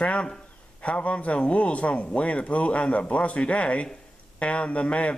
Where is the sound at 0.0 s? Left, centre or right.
Left.